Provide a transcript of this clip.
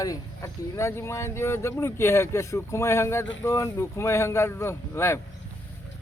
આ ટીનાજી માં જે જબરું કહે કે સુખમય હંગાત હતો અને દુઃખમય હંગાત હતો. લાઈફ.